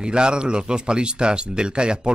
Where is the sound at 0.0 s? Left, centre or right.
Right.